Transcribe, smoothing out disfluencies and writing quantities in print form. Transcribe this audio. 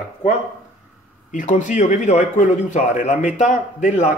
Acqua. Il consiglio che vi do è quello di usare la metà dell'acqua.